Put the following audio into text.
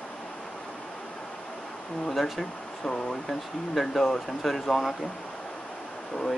So that's it. So you can see that the sensor is on again. So